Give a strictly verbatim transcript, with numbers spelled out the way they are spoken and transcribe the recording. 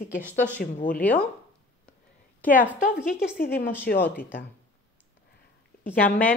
Στο Συμβούλιο και αυτό βγήκε στη δημοσιότητα. Για μένα.